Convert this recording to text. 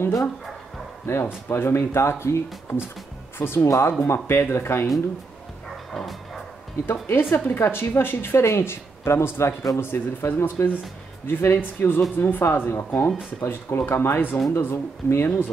Onda, né? Você pode aumentar aqui como se fosse um lago, uma pedra caindo. Ó. Então esse aplicativo eu achei diferente para mostrar aqui para vocês. Ele faz umas coisas diferentes que os outros não fazem. Ó, conta, você pode colocar mais ondas ou menos.